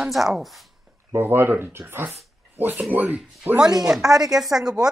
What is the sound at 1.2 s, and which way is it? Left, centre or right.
Speech, right.